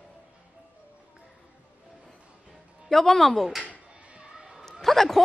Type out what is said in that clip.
要帮忙不？他在哭。